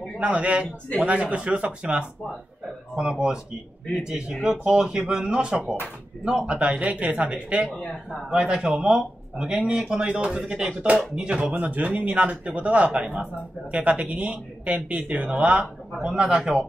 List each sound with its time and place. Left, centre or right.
0.2 s speech: right
3.0 s speech: centre
11.5 s speech: right